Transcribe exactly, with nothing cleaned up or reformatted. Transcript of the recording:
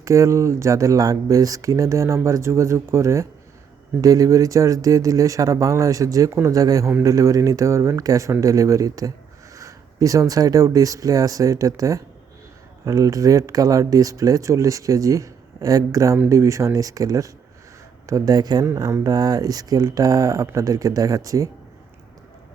Scale যাদের লাগবে স্ক্রিনে দেওয়া নাম্বার যোগাযোগ করে ডেলিভারি চার্জ দিয়ে দিলে সারা বাংলাদেশের যে কোনো জায়গায় হোম ডেলিভারি নিতে পারবেন ক্যাশ অন ডেলিভারিতে। পিছন সাইডেও ডিসপ্লে আছে, এটাতে red colour display, চল্লিশ কেজি এক গ্রাম ডিভিশন স্কেলের। তো দেখেন আমরা স্কেলটা আপনাদেরকে দেখাচ্ছি।